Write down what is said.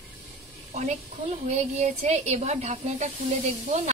অনেকক্ষণ হয়ে গিয়েছে, এবার ঢাকনাটা খুলে দেখব।